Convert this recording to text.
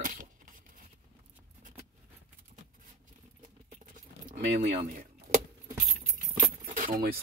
Mainly on the animal. Only.